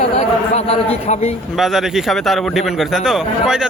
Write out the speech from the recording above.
বাজারে কি খাবি? বাজারে কি খাবে তার উপর ডিপেন্ড করে, তাই তো? কয় দাঁত?